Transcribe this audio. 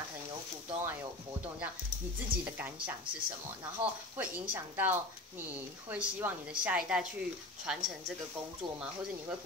可能有股东啊，有活动这样，你自己的感想是什么？然后会影响到你会希望你的下一代去传承这个工作吗？或是你会？